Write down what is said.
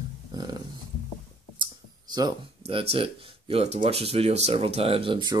So that's it. You'll have to watch this video several times, I'm sure.